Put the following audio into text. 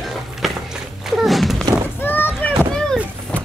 Fill up her boots.